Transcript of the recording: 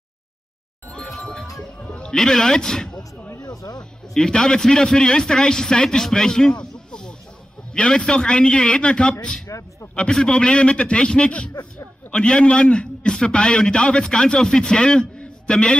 Liebe Leute, ich darf jetzt wieder für die österreichische Seite sprechen. Wir haben jetzt doch einige Redner gehabt, ein bisschen Probleme mit der Technik und irgendwann ist vorbei. Und ich darf jetzt ganz offiziell der Merle